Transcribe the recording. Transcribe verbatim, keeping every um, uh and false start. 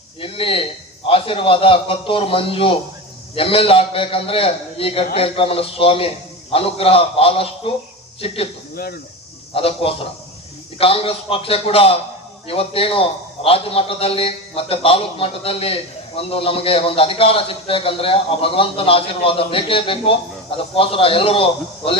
ಇಲ್ಲಿ ಆಶೀರ್ವಾದ ಕೊತ್ತೂರು ಮಂಜು M L ಆಗ್ಬೇಕಂದ್ರೆ ಈ ಗಟ್ಟಿ ವೆಂಕಟರಮಣ ಸ್ವಾಮಿ ಅನುಗ್ರಹ ಬಹಳಷ್ಟು ಸಿಕ್ಕಿತ್ತು. ಅದಕ್ಕೋಸ್ಕರ ಈ ಕಾಂಗ್ರೆಸ್ ಪಕ್ಷ ಕೂಡ ಇವತ್ತೇನು ರಾಜ್ಯ ಮಟ್ಟದಲ್ಲಿ ಮತ್ತೆ ತಾಲೂಕು ಮಟ್ಟದಲ್ಲಿ ಒಂದು ನಮಗೆ ಒಂದು ಅಧಿಕಾರ ಸಿಗ್ಬೇಕಂದ್ರೆ ಆ ಭಗವಂತನ ಆಶೀರ್ವಾದ ಬೇಕೇ ಬೇಕು. ಅದಕ್ಕೋಸ್ಕರ ಎಲ್ಲರೂ ಒಳ್ಳೆ.